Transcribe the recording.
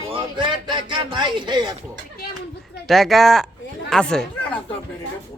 টাকা নাই হে। টাকা আছে। না তো আপনার এটা।